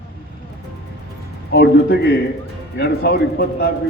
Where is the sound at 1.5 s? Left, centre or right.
Left.